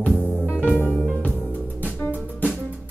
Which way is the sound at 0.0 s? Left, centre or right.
Left.